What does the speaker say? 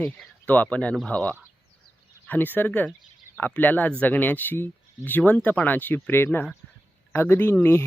तो आपण अनुभवावा. हा निसर्ग आपल्याला जगण्याची, जिवंतपणाची प्रेरणा अगदी.